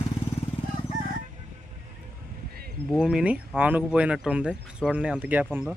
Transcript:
భూమిని ఆనుకుపోయినట్టుంది. చూడండి ఎంత గ్యాప్ ఉందో.